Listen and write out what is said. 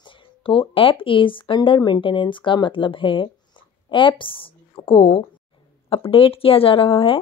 तो app is under maintenance का मतलब है ऐप्स को अपडेट किया जा रहा है।